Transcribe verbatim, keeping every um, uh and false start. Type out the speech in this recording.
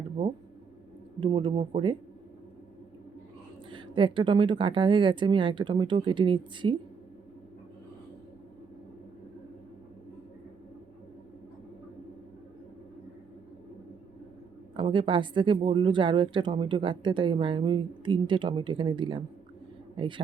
কাটবো ডুমো ডুমো করে। তো একটা টমেটো কাটা হয়ে গেছে, আমি আরেকটা টমেটো কেটে নিচ্ছি। আমাকে পাশ থেকে বললো যে আরও একটা টমেটো কাটতে, তাই আমি তিনটে টমেটো এখানে দিলাম। এই।